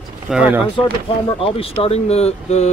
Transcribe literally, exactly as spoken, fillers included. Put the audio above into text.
All right, I'm Sergeant Palmer. I'll be starting the, the